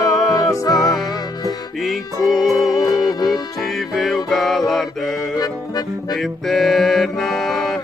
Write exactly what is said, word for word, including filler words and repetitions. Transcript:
Incorruptível galardão, eterna.